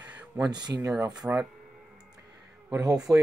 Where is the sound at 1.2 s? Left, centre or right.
Centre.